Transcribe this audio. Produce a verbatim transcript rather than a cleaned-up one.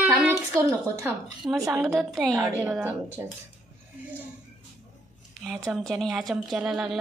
थांब, मिक्स करू नको, थांब. मग सांगतच नाही ते बघा. चमच्याच. ह्या चमच्याने ह्या चमच्याला लागला.